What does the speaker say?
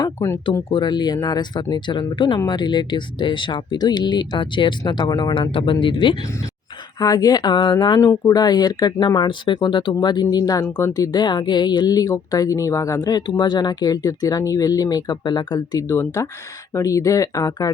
ತುಮಕೂರಲ್ಲಿ NRS furniture ಅಂದ್ಬಿಟ್ಟು ನಮ್ಮ ರಿಲೇಟಿವ್ಸ್ದೇ ಶಾಪ್ ಇದು. ಇಲ್ಲಿ ಚೇರ್ಸ್ನ ತಗೊಂಡೋಗೋಣ ಅಂತ ಬಂದಿದ್ವಿ. ಹಾಗೆ ನಾನು ಕೂಡ ಹೇರ್ ಕಟ್ನ ಮಾಡಿಸ್ಬೇಕು ಅಂತ ತುಂಬ ದಿನದಿಂದ ಅಂದ್ಕೊತಿದ್ದೆ. ಹಾಗೆ ಎಲ್ಲಿಗೆ ಹೋಗ್ತಾ ಇದ್ದೀನಿ ಇವಾಗ ಅಂದರೆ, ತುಂಬ ಜನ ಕೇಳ್ತಿರ್ತೀರ ನೀವು ಎಲ್ಲಿ ಮೇಕಪ್ ಎಲ್ಲ ಕಲ್ತಿದ್ದು ಅಂತ. ನೋಡಿ, ಇದೇ.